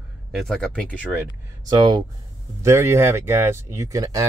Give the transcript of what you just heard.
It's like a pinkish red. So there you have it, guys. You can